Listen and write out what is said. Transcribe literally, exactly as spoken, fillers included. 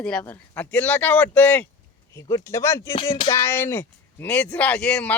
दिला बरं. आणि तिला काय वाटतंय, हे कुठलं बांधते ते काय नाही, मीच राजे. मला.